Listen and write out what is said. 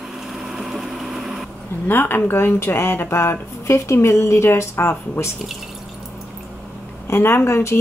And now I'm going to add about 50 milliliters of whiskey. And I'm going to